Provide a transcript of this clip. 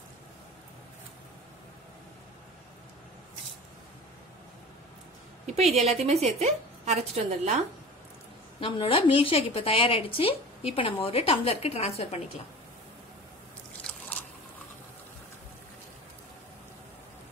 இப்போ இது எல்லாத்தையுமே சேர்த்து அரைச்சிட்டு வந்துடலாம். நம்மளோட மில்க் ஷேக் இப்போ தயாராகிடுச்சு. இப்போ நம்ம ஒரு டம்ளருக்கு டிரான்ஸ்ஃபர் பண்ணிக்கலாம்.